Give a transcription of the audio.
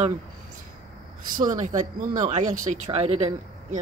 So then I thought, well, no, I actually tried it, and,